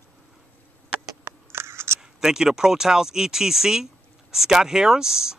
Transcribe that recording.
Thank you to ProTiles ETC, Scott Harris,